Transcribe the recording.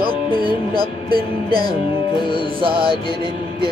Jumping up and down 'cause I didn't get.